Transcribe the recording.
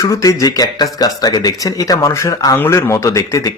শুরুতে যে ক্যাকটাস গাছটাকে দেখছেন, এটা মানুষের আঙুলের মতো দেখতে।